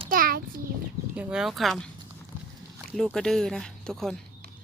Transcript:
Daddy. You're welcome. ลูกก็ดื้อนะทุกคน